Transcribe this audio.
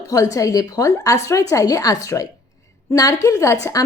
ফল চাইলে ফল, আশ্রয় চাইলে আশ্রয়। নারকেল গাছ।